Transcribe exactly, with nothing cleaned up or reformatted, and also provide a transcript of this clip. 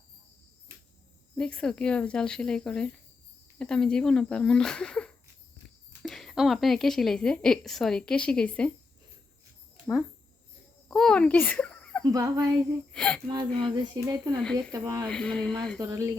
দেখছো কিভাবে জাল সেলাই করে? এটা আমি জীবনও পারবো না। ও, আপনাকে কে শিলাইছে? এ সরি, কে শিখাইছে মা? কোন কিছু? বাবা এই যে মাঝে মাঝে সিলাই তো না, দুই একটা মানে মাছ ধরার লিগে।